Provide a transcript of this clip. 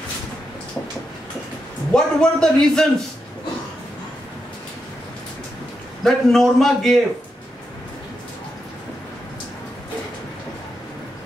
What were the reasons that Norma gave?